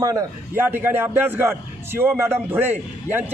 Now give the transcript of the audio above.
या ठिकाणी अभ्यासगट CO madam Dhule यांच्या.